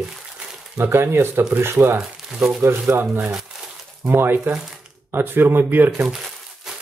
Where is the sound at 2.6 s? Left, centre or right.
Right.